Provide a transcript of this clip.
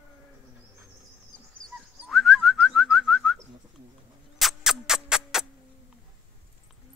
(no speech)